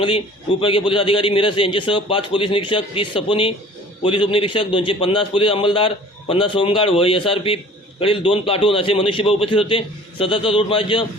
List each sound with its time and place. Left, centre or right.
0.6 s a man's voice: centre